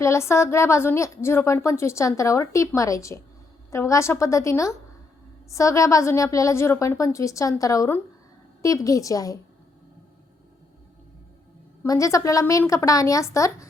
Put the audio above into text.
आपल्याला सगळ्या बाजूनी 0.25च्या अंतरावर टीप मारायची. तर मग अशा पद्धतीनं सगळ्या बाजूने आपल्याला 0.25च्या अंतरावरून टीप घ्यायची आहे. म्हणजेच आपल्याला मेन कपडा आणि अस्तर.